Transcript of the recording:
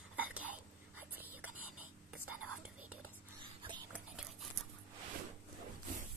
Okay, hopefully you can hear me, because then I'll have to redo this. Okay, I'm gonna do it now.